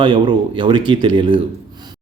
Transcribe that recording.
ఎవరో ఎవరికీ తెలియలేదు.